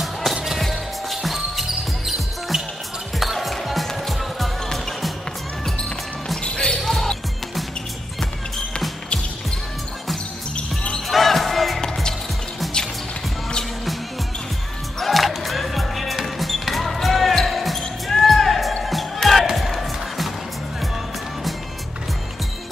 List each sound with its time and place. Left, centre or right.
0.0 s music: centre
0.7 s basketball bounce: centre
3.2 s music: centre
6.4 s basketball bounce: left
6.8 s basketball bounce: centre
11.1 s music: centre
15.0 s music: centre
18.1 s basketball bounce: centre
18.9 s music: centre